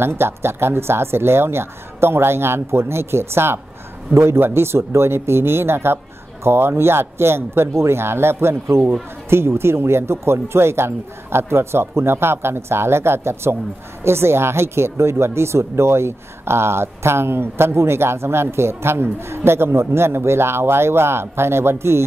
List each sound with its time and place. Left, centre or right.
0.0 s a woman's voice: right